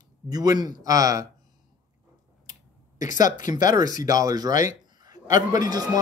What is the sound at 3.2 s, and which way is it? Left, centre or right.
Speech, right.